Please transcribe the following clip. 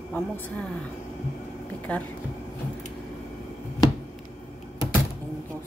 Vamos a picar en dos.